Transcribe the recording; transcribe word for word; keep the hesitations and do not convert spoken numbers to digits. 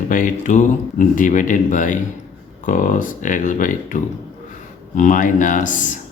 By two divided by cos x by two minus.